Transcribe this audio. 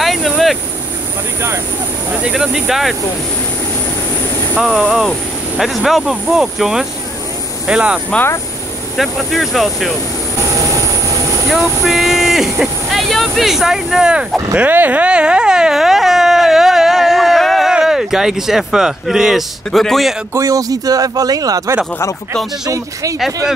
Eindelijk! Maar niet daar. Dus ik denk dat het niet daar komt. Oh, oh, oh. Het is wel bewolkt, jongens. Helaas, maar de temperatuur is wel chill. Jopie! Hey Jopie! We zijn er! Hey, hey, hey, hey, hey, hey. Kijk eens even wie er is. Kon je ons niet even alleen laten? Wij dachten we gaan op vakantie zonder... Even